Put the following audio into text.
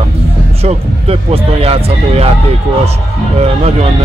Sok több poszton játszható játékos, nagyon.